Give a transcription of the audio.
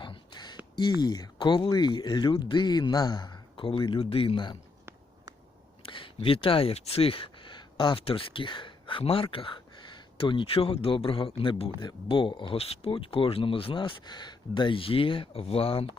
І коли людина вітає в цих авторських хмарках, то нічого доброго не буде, бо Господь кожному з нас дає вам.